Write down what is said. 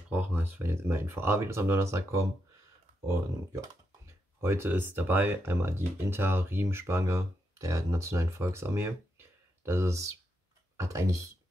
Versprochen, es werden jetzt immer NVA-Videos am Donnerstag kommen. Und ja, heute ist dabei einmal die Interimsspange der Nationalen Volksarmee. Das hat eigentlich